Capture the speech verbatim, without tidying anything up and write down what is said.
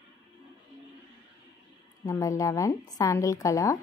Number eleven sandal colour.